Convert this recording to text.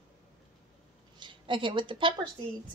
Okay, with the pepper seeds,